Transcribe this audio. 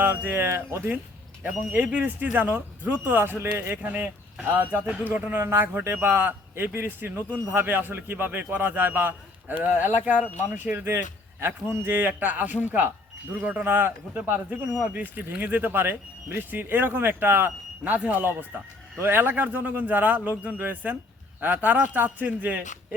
যে অধীন এবং এই ব্রিজটি যেন দ্রুত আসলে এখানে যাতে দুর্ঘটনা না ঘটে বা এই ব্রিজটি নতুনভাবে আসলে কিভাবে করা যায় বা এলাকার মানুষের যে এখন যে একটা আশঙ্কা দুর্ঘটনা হতে পারে, যে কোনো সময় ব্রিজটি ভেঙে যেতে পারে, ব্রিজটির এরকম একটা নাজেহাল অবস্থা। তো এলাকার জনগণ যারা লোকজন রয়েছেন তারা চাচ্ছেন যে।